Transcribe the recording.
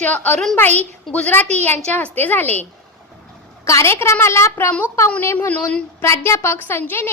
अरुणभाई गुजराती यांच्या हस्ते झाले. कार्यक्रमाला प्रमुख पाहुणे म्हणून प्राध्यापक संजय.